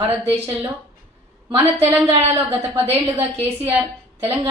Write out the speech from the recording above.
భారతదేశంలో మన తెలంగాణలో గత 10 ఏళ్లుగా కేసీఆర్ తెలంగాణ.